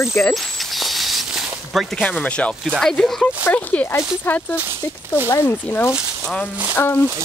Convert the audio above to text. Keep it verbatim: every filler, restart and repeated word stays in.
We're good. Break the camera, Michelle. Do that. I didn't break it. I just had to fix the lens, you know? Um, um.